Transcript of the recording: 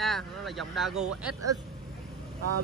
Nó là dòng Dago SX.